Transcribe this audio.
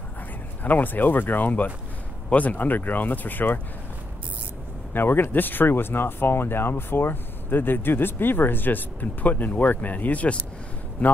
I mean, I don't want to say overgrown, but it wasn't undergrown, that's for sure. Now this tree was not falling down before. Dude, this beaver has just been putting in work, man. He's just not.